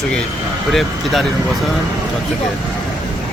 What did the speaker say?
저쪽에 있구나. 그랩 기다리는 곳은 저쪽에.